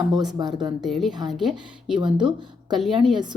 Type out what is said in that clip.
ಸಂಭವಿಸಬಾರ್ದು ಅಂತೇಳಿ. ಹಾಗೆ ಈ ಒಂದು ಕಲ್ಯಾಣಿಯ.